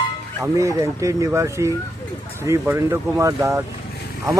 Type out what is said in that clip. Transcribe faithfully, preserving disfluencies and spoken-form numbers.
আমি রেংটির নিবাসী শ্রী বরেন্দ্র কুমার দাস। আমার।